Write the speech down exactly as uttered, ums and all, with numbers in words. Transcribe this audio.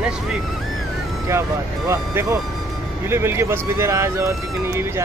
Next week, क्या बात है, वाह। देखो ये मिल के बस भी आज और क्योंकि ये भी जा।